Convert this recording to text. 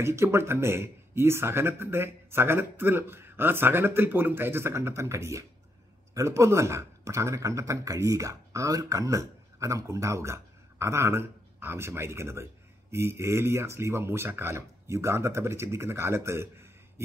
സഹിക്കുമ്പോൾ തന്നെ ഈ സഹനത്തിൽ പോലും തേജസ് കണ്ടെത്താൻ കഴിയുക എളുപ്പമൊന്നുമല്ല. പക്ഷെ അങ്ങനെ കണ്ടെത്താൻ കഴിയുക, ആ ഒരു കണ്ണ് അത് നമുക്കുണ്ടാവുക, അതാണ് ആവശ്യമായിരിക്കുന്നത്. ഈ ഏലിയ സ്ലീവ മൂശ കാലം, യുഗാന്തത്തെ പറ്റി ചിന്തിക്കുന്ന കാലത്ത്.